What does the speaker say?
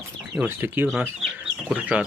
І ось такі у нас курчата.